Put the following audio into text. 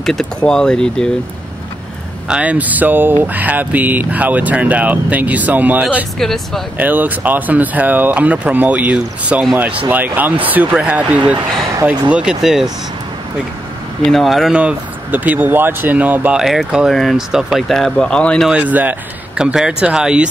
Look at the quality, dude. I am so happy how it turned out. Thank you so much. It looks good as fuck. It looks awesome as hell. I'm gonna promote you so much. Like, I'm super happy with, like, look at this. Like, you know, I don't know if the people watching know about hair color and stuff like that, but all I know is that compared to how I used